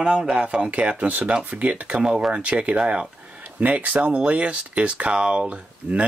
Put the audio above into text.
On at iPhone Captain, so don't forget to come over and check it out. Next on the list is called.